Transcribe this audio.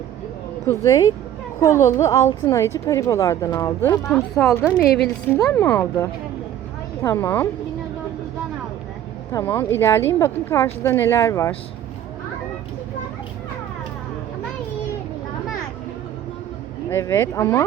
Kuzey kolalı altın ayıcık Haribo'lardan aldı. Kumsal da meyvelisinden mi aldı? Tamam. Dinozorludan aldı. Tamam. İlerleyin bakın karşıda neler var. Ama iyi. Ama Evet ama.